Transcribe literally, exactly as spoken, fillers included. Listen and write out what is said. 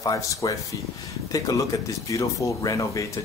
Five square feet. Take a look at this beautiful renovated.